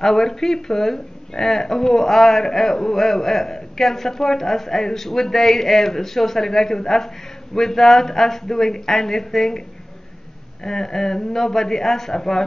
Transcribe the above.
Our people who are can support us, would they show solidarity with us without us doing anything? Nobody asks about.